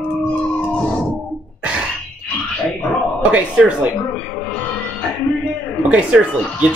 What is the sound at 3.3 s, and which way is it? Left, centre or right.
Speech, centre.